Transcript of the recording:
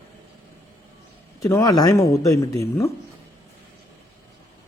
ကျွန်တော်က line ပေါ်ကိုတိတ်မတင်ဘူးနော်။